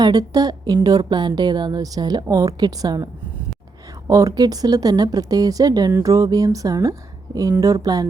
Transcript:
അടുത്ത indoor plant ഏതാണെന്ന് വെച്ചാൽ ഓർക്കിഡ്സ് ആണ്. ഓർക്കിഡ്സിൽ തന്നെ പ്രത്യേകിച്ച് ഡെൻഡ്രോബിയംസ് ആണ് ഇൻഡോർ പ്ലാന്റ്.